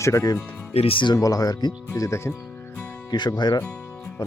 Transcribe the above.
সেটাকে এরি সিজন বলা হয় আর কি। এই যে দেখেন কৃষক ভাইরা।